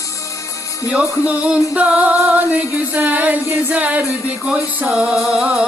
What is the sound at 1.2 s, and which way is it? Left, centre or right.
Music, centre.